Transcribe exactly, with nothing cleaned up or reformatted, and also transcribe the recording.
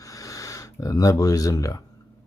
Небо і земля.